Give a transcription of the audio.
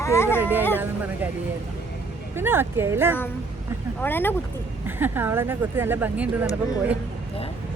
Ready ആയില്ല എന്നും പറഞ്ഞ കാര്യമായിരുന്നു. പിന്നെ ഓക്കെ ആയില്ലേ? അവളെന്നെ കുത്തി. അവളെന്നെ കുത്തി നല്ല ഭംഗിയുണ്ടെന്ന് പറഞ്ഞപ്പോ പോയി.